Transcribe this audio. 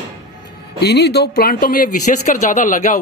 इन्हीं दो प्लांटों में ये विशेषकर ज्यादा लगा।